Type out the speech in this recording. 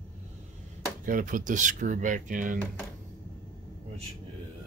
Got to put this screw back in, which